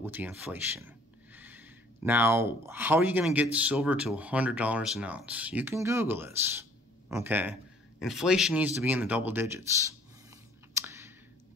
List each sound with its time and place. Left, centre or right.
0.0 s speech: centre
10.7 s clicking: centre